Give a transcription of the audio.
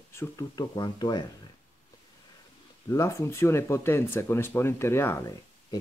su tutto quanto R. La funzione potenza con esponente reale è